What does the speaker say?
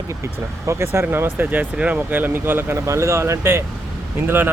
ఇప్పించిన. Okay sir, నమస్తే, జై శ్రీరామ్. ఒకవేళ మీకు వాళ్ళకన్నా బండ్లు కావాలంటే ఇందులో.